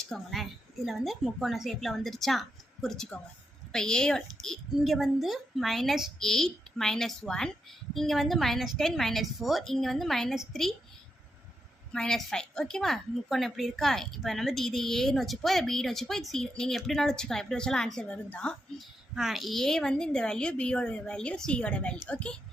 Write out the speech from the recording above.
வச்சுக்கோங்களேன். இதில் வந்து முக்கோண ஷேப்பில் வந்துருச்சா? குறிச்சிக்கோங்க. இப்போ ஏ இங்கே வந்து -8 -1, இங்கே வந்து -10 -4, இங்கே வந்து -3 -5. ஓகேவா? முக்கோணம் எப்படி இருக்கா? இப்போ நம்ம இது ஏன்னு வச்சுப்போம், இதை பின்னு வச்சுப்போம், இது சி. நீங்கள் எப்படினாலும் வச்சுக்கலாம், எப்படி வச்சாலும் ஆன்சர் வரும் தான். ஏ வந்து இந்த வேல்யூ, பியோட வேல்யூ, சியோட வேல்யூ. ஓகே.